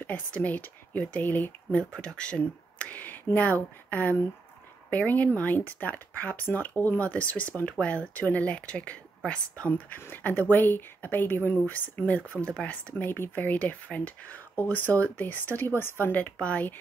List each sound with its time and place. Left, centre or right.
0.0 s speech: left